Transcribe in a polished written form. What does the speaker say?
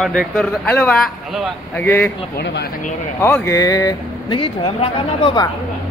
Kondektur. Halo, Pak. Halo, Pak. Nggih. Lebone Pak sing loro ya. Oh, nggih. Niki dalam rangka napa, Pak?